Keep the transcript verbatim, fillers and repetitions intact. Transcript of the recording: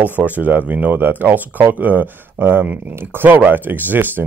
Sulfur to that, we know that. Also, uh, um, chloride exists in.